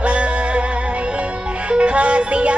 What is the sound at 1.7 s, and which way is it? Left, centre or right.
Music, right.